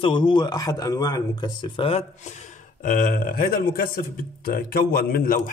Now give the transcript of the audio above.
هو أحد أنواع المكثفات. هذا المكثف بيتكون من لوح.